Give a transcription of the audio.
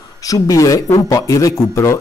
Subire un po' il recupero.